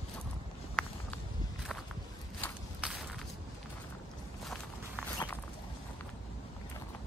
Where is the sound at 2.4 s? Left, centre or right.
Centre.